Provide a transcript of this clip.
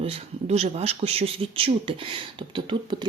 дуже важко щось відчути. Тобто тут потрібно.